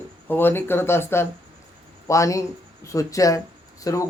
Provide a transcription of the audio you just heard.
फवारणी करत असतात. पाणी स्वच्छ आहे सर्व.